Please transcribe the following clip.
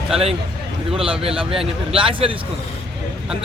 చాలా ఇది కూడా లవ్వే లవ్వే అని చెప్పి రిలాక్స్గా తీసుకోండి. అంతే.